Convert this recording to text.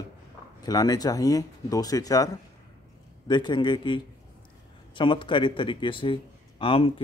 खिलाने चाहिए, 2 से 4। देखेंगे कि चमत्कारी तरीके से आम के।